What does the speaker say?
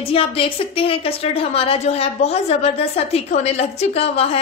जी आप देख सकते हैं कस्टर्ड हमारा जो है बहुत ज़बरदस्त सा थिक होने लग चुका हुआ है।